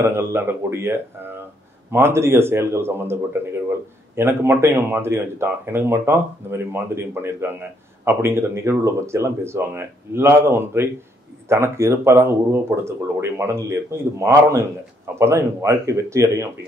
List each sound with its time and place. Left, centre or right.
0.1 s speech: centre